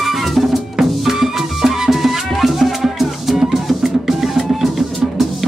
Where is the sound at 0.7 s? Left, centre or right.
Centre.